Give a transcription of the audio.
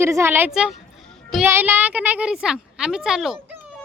झालाय, चल. तू यायला का नाही घरी सांग, आम्ही चाललो.